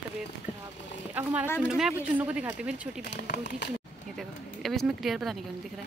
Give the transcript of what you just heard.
तबीयत खराब हो रही है। अब हमारा चुन्नू, मैं आपको चुन्नू को दिखाती हूँ, मेरी छोटी बहन रूही चुन्नू। ये देखो, अब इसमें क्लियर पता नहीं क्यों नहीं दिख रहा है।